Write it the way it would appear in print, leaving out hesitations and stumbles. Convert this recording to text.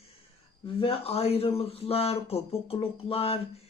Ve ayrılıklar, kopukluklar.